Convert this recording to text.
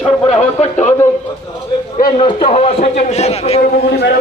সরবরাহ করতে হবে। এই নষ্ট হওয়া সেচের প্রকল্পগুলি।